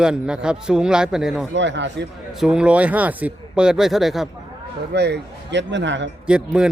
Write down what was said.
อนนะครับ สูงหลายปานใดเนาะ 150 สูง150เปิดไว้เท่าไหร่ครับ เปิดไว้75,000ครับ 75,000